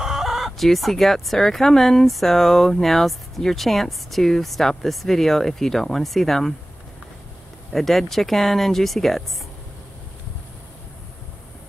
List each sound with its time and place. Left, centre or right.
0.0 s speech: centre
7.7 s speech: centre